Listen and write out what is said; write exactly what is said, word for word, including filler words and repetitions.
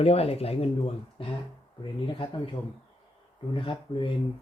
เรียกว่าเหล็กไหลเงินดวงนะฮะบริเวณนี้นะครับท่านผู้ชม ดูนะครับบริเวณ